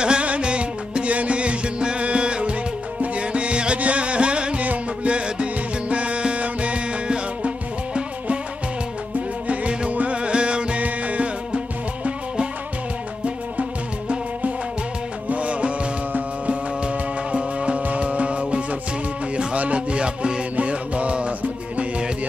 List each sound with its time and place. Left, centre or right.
0.0 s music: right
9.5 s music: right